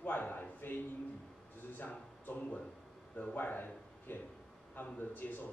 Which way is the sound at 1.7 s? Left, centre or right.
Left.